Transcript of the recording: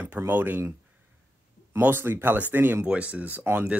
Promoting mostly Palestinian voices on this.